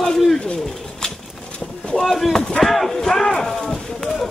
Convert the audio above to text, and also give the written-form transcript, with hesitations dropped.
Łazić!